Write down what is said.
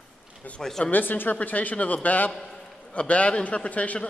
This way, sir. A misinterpretation of a bad interpretation